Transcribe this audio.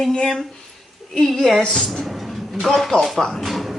I jest gotowa.